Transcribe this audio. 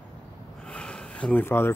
Heavenly Father,